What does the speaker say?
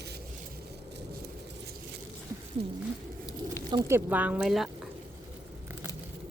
ต้องเก็บวางไว้ละ